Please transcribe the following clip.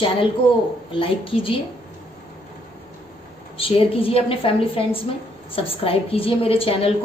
Channel को like कीजिए, share कीजिए अपने फैमिली फ्रेंड्स में, सब्सक्राइब कीजिए मेरे चैनल को।